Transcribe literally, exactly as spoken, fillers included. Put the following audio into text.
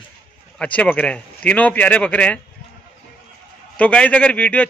अच्छे बकरे हैं, तीनों प्यारे बकरे हैं। तो गाइज अगर वीडियो।